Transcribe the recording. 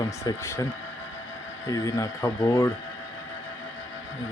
Section. ఇది నా cupboard.